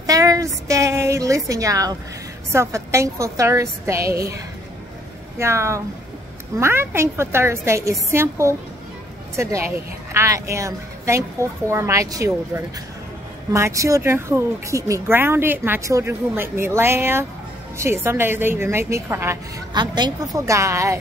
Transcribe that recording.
Thursday. Listen, y'all. So for Thankful Thursday, y'all, my Thankful Thursday is simple today. I am thankful for my children. My children who keep me grounded, my children who make me laugh. Shit, some days they even make me cry. I'm thankful for God.